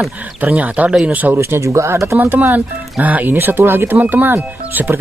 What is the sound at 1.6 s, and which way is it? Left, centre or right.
Speech, right.